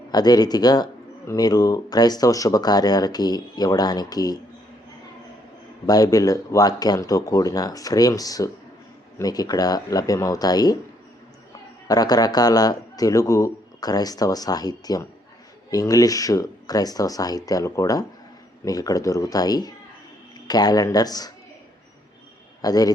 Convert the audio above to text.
అదే రీతిగా మీరు క్రైస్తవ శుభకార్యాలకి ఇవ్వడానికి బైబిల్ వాక్యంతో కూడిన ఫ్రేమ్స్ మీకు ఇక్కడ లభ్యమవుతాయి. రకరకాల తెలుగు క్రైస్తవ సాహిత్యం, ఇంగ్లీష్ క్రైస్తవ సాహిత్యాలు కూడా మీకు ఇక్కడ దొరుకుతాయి. క్యాలెండర్స్ అదే.